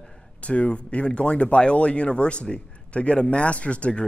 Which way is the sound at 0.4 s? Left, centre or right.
Left.